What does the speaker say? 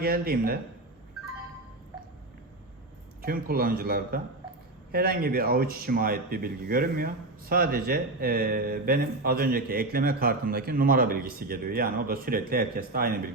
Geldiğimde tüm kullanıcılarda herhangi bir avuç içime ait bir bilgi görünmüyor. Sadece benim az önceki ekleme kartımdaki numara bilgisi geliyor. Yani o da sürekli herkeste aynı bilgi.